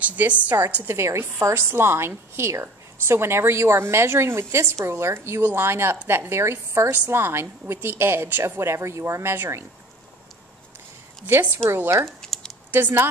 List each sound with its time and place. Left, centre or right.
0.0 s a woman's voice: right
0.8 s a woman's voice: right
11.5 s a woman's voice: right
12.2 s a sound: centre
12.7 s a woman's voice: right